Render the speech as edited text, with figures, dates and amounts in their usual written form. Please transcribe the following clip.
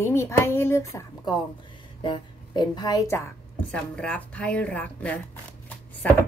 นี้มีไพ่ให้เลือก3กองนะเป็นไพ่จากสำรับไพ่รักนะ3